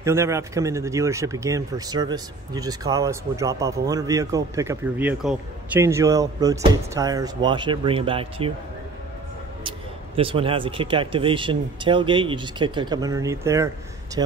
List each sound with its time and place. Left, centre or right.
0.0 s a man's voice: centre
9.6 s a man's voice: centre